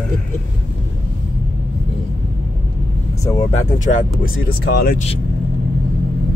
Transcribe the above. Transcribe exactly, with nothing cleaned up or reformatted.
So we're back on track. We see this college.